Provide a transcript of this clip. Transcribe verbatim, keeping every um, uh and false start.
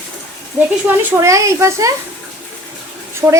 দেখি সুহানি, সরে আয় এই পাশে সরে।